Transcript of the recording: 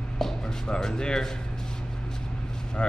Our flour there. All